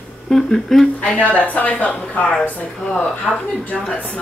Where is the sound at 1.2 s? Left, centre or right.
Left.